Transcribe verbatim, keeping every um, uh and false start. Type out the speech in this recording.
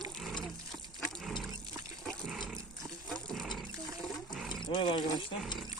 Evet arkadaşlar.